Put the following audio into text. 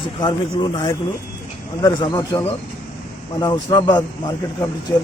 కార్మికులు, నాయకులు అందరి సమక్షంలో మన హుస్నాబాద్ మార్కెట్ కమిటీ.